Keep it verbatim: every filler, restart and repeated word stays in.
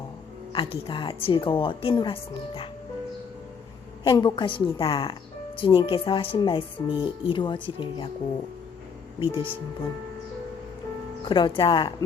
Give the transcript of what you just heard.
아기가 즐거워 뛰놀았습니다. 행복하십니다. 주님께서 하신 말씀이 이루어지리라고 믿으신 분. 그러자.